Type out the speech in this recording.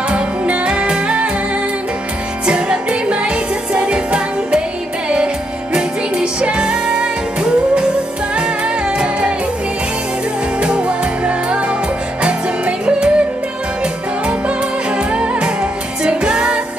กนั้น เธอรับได้ไหมถ้าเธอได้ฟัง baby เรื่องจริงที่ฉันพูดไป นี้เรื่องระหว่างเรา อาจจะไม่เหมือนเดิมอีกต่อไป จะรัก